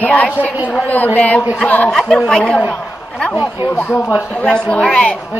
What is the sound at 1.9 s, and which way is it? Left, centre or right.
Speech, centre.